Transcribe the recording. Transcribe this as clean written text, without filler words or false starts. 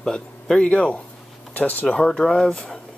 But there you go. Tested a hard drive.